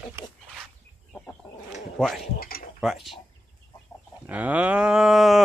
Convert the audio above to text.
Watch. Watch. Oh.